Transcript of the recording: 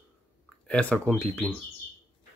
Essa com pipin.